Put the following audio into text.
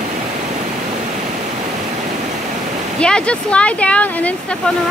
Yeah, just lie down and then step on the